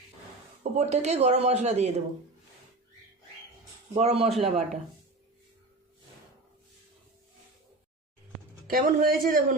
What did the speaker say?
উপর থেকে গরম মশলা দিয়ে দেবো, গরম মশলা বাটা। কেমন হয়েছে দেখুন।